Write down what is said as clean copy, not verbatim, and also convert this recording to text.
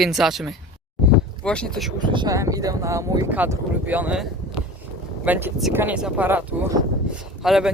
Więc zobaczymy. Właśnie coś usłyszałem, idę na mój kadr ulubiony. Będzie cykanie z aparatu, ale będzie.